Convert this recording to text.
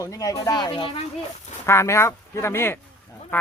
ยังไงก็ได้ เป็นไงบ้างพี่ ผ่านไหมครับพี่ทามี่